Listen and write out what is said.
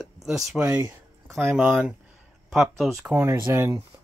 This way, climb on, pop those corners in.